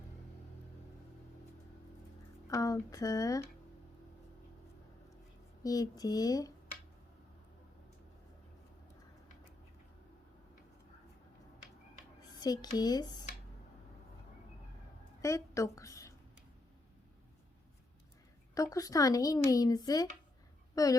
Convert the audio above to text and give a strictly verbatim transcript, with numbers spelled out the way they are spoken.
altı, yedi, sekiz ve dokuz. dokuz tane ilmeğimizi böyle